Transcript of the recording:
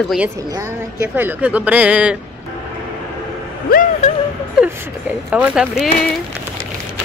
Les voy a enseñar qué fue lo que compré. Ok, vamos a abrir.